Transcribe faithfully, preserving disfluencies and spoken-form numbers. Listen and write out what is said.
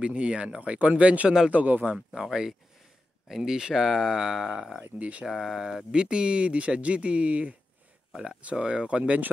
Binhian. Okay, conventional to, GoFam. Okay. Hindi siya hindi siya B T, hindi siya G T. Wala. So conventional.